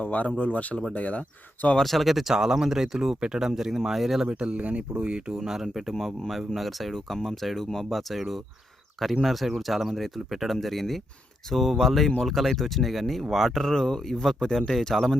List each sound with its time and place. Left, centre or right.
0.0 s speech: left
1.8 s speech: centre
4.3 s speech: right
5.4 s speech: centre